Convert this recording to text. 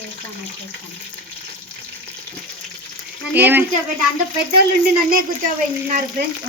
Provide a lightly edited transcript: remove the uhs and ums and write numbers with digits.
నన్నే కూర్చోబెట్టి, అంత పెద్దోళ్ళు ఉండి నన్నే కూర్చోబెట్టినారు ఫ్రెండ్స్.